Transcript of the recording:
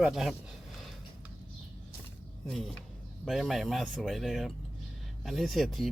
อดนะครับ นี่ใบใหม่มาสวยเลยครับ อันนี้เศรษฐี